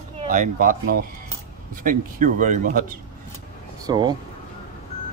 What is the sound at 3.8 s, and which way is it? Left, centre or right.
Speech, centre.